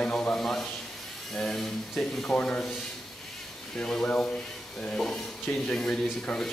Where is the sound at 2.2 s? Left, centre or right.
Centre.